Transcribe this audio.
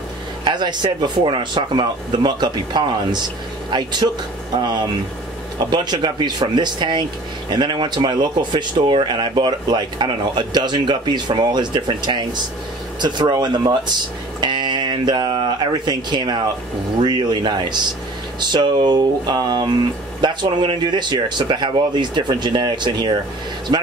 As I said before when I was talking about the Mutt Guppy ponds, I took a bunch of guppies from this tank, and then I went to my local fish store and I bought, like, I don't know, a dozen guppies from all his different tanks to throw in the mutts, and everything came out really nice. So that's what I'm going to do this year, except I have all these different genetics in here. As a matter